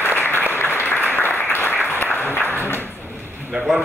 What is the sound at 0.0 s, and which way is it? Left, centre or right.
Applause, left.